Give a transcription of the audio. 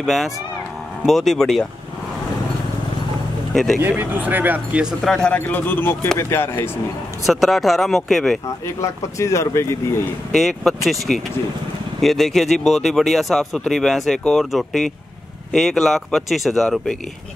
भैंस बहुत ही बढ़िया। ये देखिए, ये भी दूसरे ब्यात की है, 17-18 किलो दूध मौके पे तैयार है इसमें। 17-18 मौके पे। हाँ, 1,25,000 रुपए की दी है ये। 1.25 की। जी। ये देखिए जी, बहुत ही बढ़िया साफ सुथरी भैंस, एक और झोटी 1,25,000 रुपए की।